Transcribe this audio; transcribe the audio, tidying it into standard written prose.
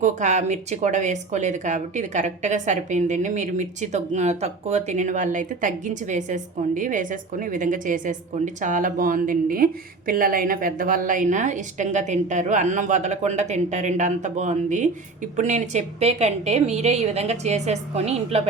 ఎక్కువ మిర్చి కూడా వేసుకోలేదు కాబట్టి ఇది కరెక్ట్గా సరిపోయిందండి. మీరు మిర్చి తక్కువ తినిన వాళ్ళైతే తగ్గించి వేసేసుకోండి. వేసేసుకొని ఈ విధంగా చేసేసుకోండి. చాలా బాగుందండి. పిల్లలైనా పెద్దవాళ్ళైనా ఇష్టంగా తింటారు. అన్నం వదలకుండా తింటారండి, అంత బాగుంది. ఇప్పుడు నేను చెప్పే కంటే మీరే ఈ విధంగా చేసేసుకొని ఇంట్లో.